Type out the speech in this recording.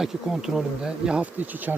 Kontrolümde ya hafta içi.